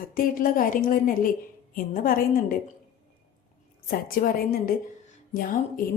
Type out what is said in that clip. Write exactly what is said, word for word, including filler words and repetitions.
സത്യമായിട്ടുള്ള കാര്യങ്ങൾ തന്നെയല്ലേ എന്ന് പറയുന്നുണ്ട്. സച്ചി പറയുന്നുണ്ട്, ഞാൻ.